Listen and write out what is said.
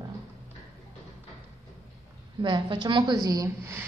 Beh, facciamo così.